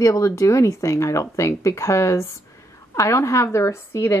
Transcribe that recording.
Be able to do anything, I don't think, because I don't have the receipt.